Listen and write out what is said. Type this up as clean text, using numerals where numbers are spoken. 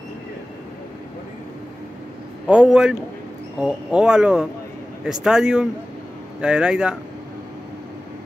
Owell o Óvalo Stadium de Adelaida.